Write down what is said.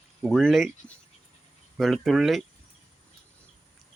ഉള്ളി, വെളുത്തുള്ളി.